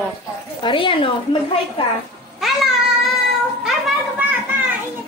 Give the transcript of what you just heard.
Ariano, mag-hi ka. Hello! Ay, mga bata! Ingat.